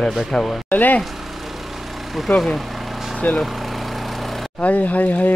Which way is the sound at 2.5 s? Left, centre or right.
Centre.